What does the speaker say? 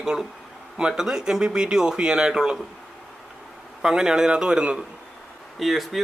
മറ്റത് MPPT of ചെയ്യാനായിട്ടുള്ളത്. അപ്പം അങ്ങനെയാണ് ഇതിനകത്ത് വരുന്നത്. ഈ SP.